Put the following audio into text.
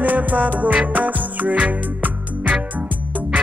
Never go astray.